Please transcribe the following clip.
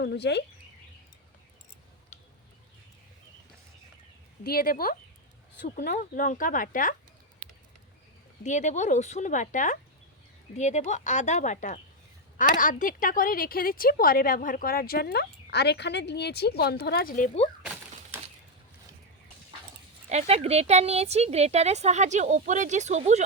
অনুযায়ী দিয়ে দেব শুকনো লঙ্কা বাটা, দিয়ে দেব রসুন বাটা, দিয়ে দেব আদা বাটা। আর অর্ধেকটা করে রেখে দিচ্ছি পরে ব্যবহার করার জন্য। আর এখানে নিয়েছি গন্ধরাজ লেবু। একটা গ্রেটার নিয়েছি, গ্রেটারের সাহায্যে ওপরে যে সবুজ